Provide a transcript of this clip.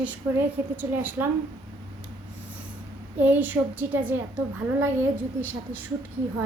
শেষ করে খেতে চলে আসলাম। এই সবজিটা যে এত ভালো লাগে যদি সাথে শুটকি হয়।